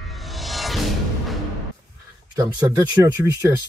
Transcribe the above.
Witam serdecznie, oczywiście.